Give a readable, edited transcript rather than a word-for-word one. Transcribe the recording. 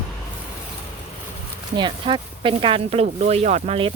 เนี่ยถ้าเป็นการปลูกโดยหยอดเมล็ด